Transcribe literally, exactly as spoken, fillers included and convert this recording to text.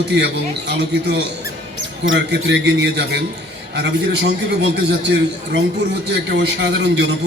এবং আলোকিত করার ক্ষেত্রে এগিয়ে নিয়ে যাবেন। আর আমি যেটা সংক্ষেপে বলতে চাচ্ছি, রংপুর হচ্ছে একটা অসাধারণ জনপদ।